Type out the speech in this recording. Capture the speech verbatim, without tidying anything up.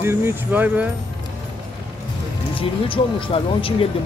yirmi üç vay be. yüz yirmi üç olmuşlar. Onun için geldim.